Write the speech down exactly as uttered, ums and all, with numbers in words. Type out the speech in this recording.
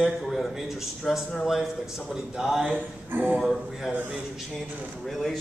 Or we had a major stress in our life, like somebody died, or we had a major change in a relationship.